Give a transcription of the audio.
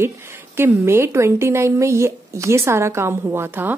कि मई 29 में ये सारा काम हुआ था।